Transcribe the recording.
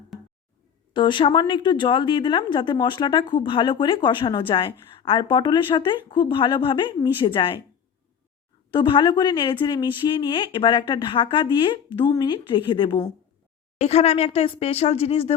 তো সামান্য একটু জল দিয়ে দিলাম যাতে মশলাটা খুব ভালো করে কষানো যায় আর পটলের সাথে খুব ভালোভাবে মিশে যায়। তো ভালো করে নেড়েচেড়ে মিশিয়ে নিয়ে এবার একটা ঢাকা দিয়ে 2 মিনিট রেখে দেব। এখানে আমি একটা স্পেশাল জিনিস দেব।